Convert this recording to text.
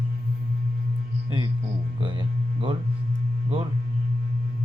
Ay, pugay ah. Goal. Goal.